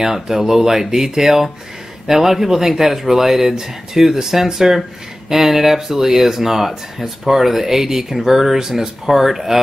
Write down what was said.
Out low light detail. Now a lot of people think that is related to the sensor, and it absolutely is not. It's part of the AD converters and is part